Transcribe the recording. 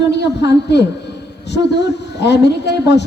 ভান্তে সুদূর আমেরিকায় বসে।